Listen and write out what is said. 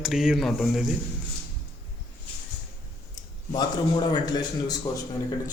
3 ఉన్నట్టుంది ఇది. బాత్రూమ్ కూడా వెంటిలేషన్ చూసుకోవచ్చు మీరు ఇక్కడ నుంచి.